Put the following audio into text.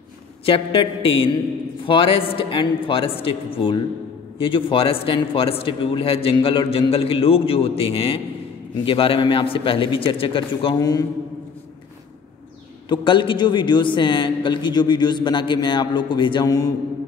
Chapter 10 forest and forest people. ये जो forest and forest people है, जंगल और जंगल के लोग जो होते हैं, इनके बारे में मैं आपसे पहले भी चर्चा कर चुका हूँ। तो कल की जो वीडियोस हैं, कल की जो वीडियोस बना के मैं आप लोग को भेजा हूँ।